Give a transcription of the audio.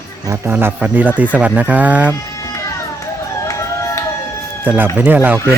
ครับนอนหลับฝันดีราตรีสวัสดิ์นะครับ จะหลับไหมเนี่ยเราคืน